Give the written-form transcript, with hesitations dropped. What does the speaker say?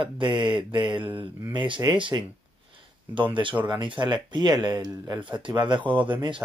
Del Messe Essen, donde se organiza el Spiel, el Festival de Juegos de Mesa.